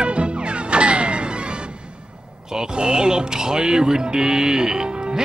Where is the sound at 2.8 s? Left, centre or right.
Right.